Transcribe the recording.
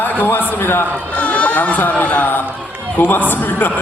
고맙습니다. 감사합니다. 고맙습니다.